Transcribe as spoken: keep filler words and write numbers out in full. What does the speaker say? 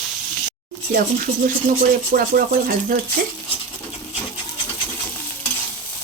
কীরকম শুকনো শুকনো করে পোড়া পোড়া করে ভাজতে হচ্ছে।